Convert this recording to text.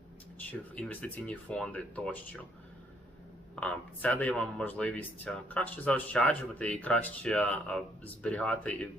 чи в інвестиційні фонди тощо. Це дає вам можливість краще заощаджувати і краще зберігати і